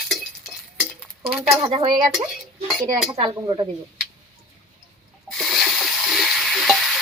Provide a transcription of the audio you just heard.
ফোড়নটা ভাজা হয়ে গেছে, কেটে রাখা চাল কুমড়োটা দিব।